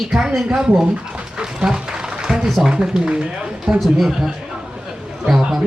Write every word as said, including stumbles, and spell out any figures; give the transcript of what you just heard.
อีกครั้งหนึ่งครับผม ครับท่านที่สองก็คือท่านสุเมธครับ กล่าวความ